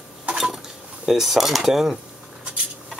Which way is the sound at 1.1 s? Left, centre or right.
Centre.